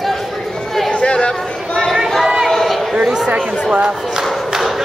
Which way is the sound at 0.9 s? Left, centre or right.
Left.